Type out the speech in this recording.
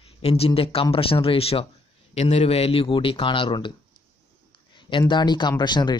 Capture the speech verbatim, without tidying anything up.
എൻജിന്റെ compression ratio എന്നൊരു value കൂടി കാണാറുണ്ട്. എന്താണ് ഈ കംപ്രഷൻ റേഷ്യോ?